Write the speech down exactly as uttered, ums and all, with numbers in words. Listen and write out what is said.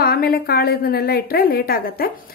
ಆಮೇಲೆ ಕಾಳು ಇದನ್ನೆಲ್ಲ ಇಟ್ಟರೆ ಲೇಟ್ ಆಗುತ್ತೆ.